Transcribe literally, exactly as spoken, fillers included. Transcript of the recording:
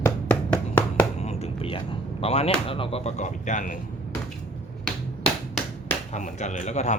อื้อหือตึงเปียะประมาณเนี้ยแล้วเราก็ประกอบอีกด้านหนึ่ง ทำเหมือนกันเลยแล้วก็ทำ